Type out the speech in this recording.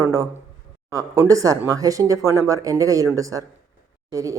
ഉണ്ടോ? ആ, ഉണ്ട് സാർ. മഹേഷിന്റെ ഫോൺ നമ്പർ എന്റെ കയ്യിലുണ്ട് സാർ. ശരി.